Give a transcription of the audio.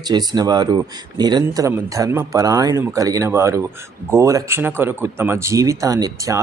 చేసిన వారు, నిరంతరము ధర్మపరాయణము కలిగిన వారు, గోరక్షణ కొరకు తమ జీవితాన్ని.